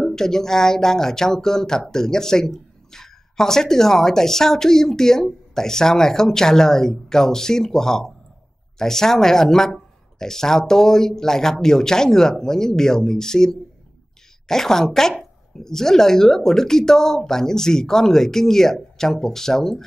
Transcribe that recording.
Cho những ai đang ở trong cơn thập tử nhất sinh. Họ sẽ tự hỏi tại sao Chúa im tiếng, tại sao Ngài không trả lời cầu xin của họ, tại sao Ngài ẩn mặt, tại sao tôi lại gặp điều trái ngược với những điều mình xin. Cái khoảng cách giữa lời hứa của Đức Kitô và những gì con người kinh nghiệm trong cuộc sống.